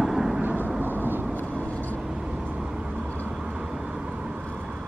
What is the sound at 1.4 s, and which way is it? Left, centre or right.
Vehicle, right.